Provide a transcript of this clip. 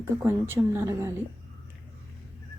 ఇంకా కొంచెం నలగాలి.